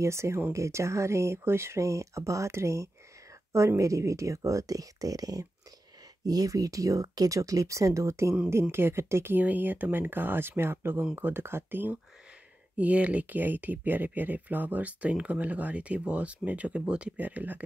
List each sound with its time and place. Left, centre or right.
0.0 s speech: right
6.9 s speech: right
8.7 s speech: right
9.3 s speech: right
12.7 s speech: right
17.2 s speech: right